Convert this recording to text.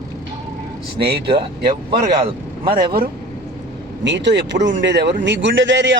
స్నేహితుడా? ఎవ్వరు కాదు. మరెవరు నీతో ఎప్పుడు ఉండేది? ఎవరు? నీ గుండె ధైర్యం.